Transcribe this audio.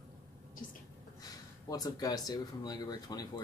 Just kidding. What's up, guys? David from LEGO Brick 24.